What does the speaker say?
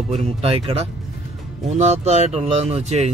ഒരു മുട്ടായിക്കട. മൂന്നാമത്തായിട്ടുള്ളതെന്ന് വെച്ച് കഴിഞ്ഞാൽ.